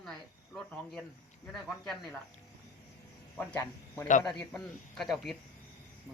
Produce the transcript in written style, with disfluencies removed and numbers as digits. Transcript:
ไงรถห้องเย็นอยู่ในขอนแก่นนี่ล่ะ วันจันทร์มื้อนี้ ครับ วันอาทิตย์มันเขาเจ้าปิด